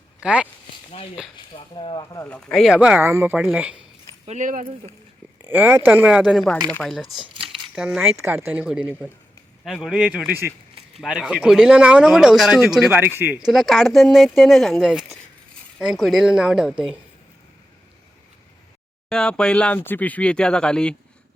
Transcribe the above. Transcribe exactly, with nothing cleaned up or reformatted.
काय? आई आबा, आंबा पडलाय. पडलेलं बाजूला तो. अ, तन्मय आदाने पाडलं पाहिलंच. त्याला नाहीत काढताना खोडीने पण. नाही, घोडी आहे छोटीशी, बारीकशी. खोडीला नाव नको ठेवूस तू. घोडी तुला बारीकशी आहे. तुला काढता नाही ते नाही सांगत आणि खोडीला नाव ठेवतोय. पहिला आमची पिशवी येते आता खाली.